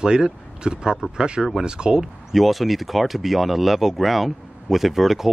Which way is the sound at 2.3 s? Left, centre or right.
Centre.